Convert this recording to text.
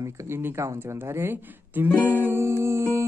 Ending कहाँ हुन्छ भन्दाखेरि है, तिमी।